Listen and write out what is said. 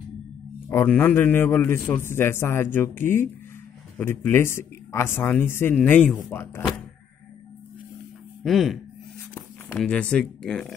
और non renewable resources ऐसा है जो कि रिप्लेस आसानी से नहीं हो पाता है। जैसे।